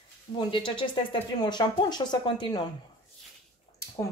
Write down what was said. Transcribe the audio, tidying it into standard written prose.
Bun, deci acesta este primul șampon și o să continuăm. Cum